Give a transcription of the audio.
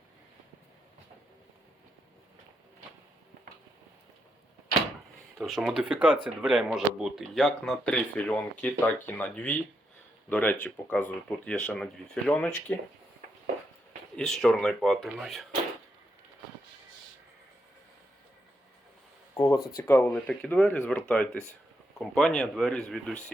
Так що модифікація дверей може бути як на три фільонки, так і на дві. До речі, показую, тут є ще на дві фільоночки. І з чорною патиною. Кого зацікавили такі двері, звертайтесь. Компанія «Двері звідусіль».